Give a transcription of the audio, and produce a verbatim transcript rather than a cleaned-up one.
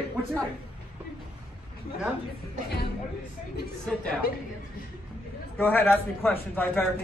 What's your name? Yeah? Sit down. Go ahead, ask me questions. I better.